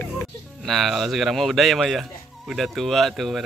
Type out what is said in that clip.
Nah, kalau sekarang mah udah ya, Maya. Udah tua tuh.